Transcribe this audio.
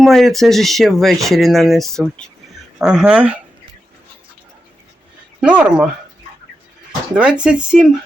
Думаю, це ж ще ввечері нанесуть. Ага. Норма. 27.